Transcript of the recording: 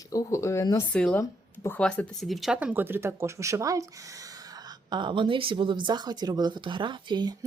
Носила похвастатися дівчатам, котрі також вишивають. Вони всі були в захваті, робили фотографії.